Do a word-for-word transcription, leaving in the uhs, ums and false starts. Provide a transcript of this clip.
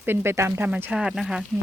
เป็นไปตามธรรมชาตินะคะ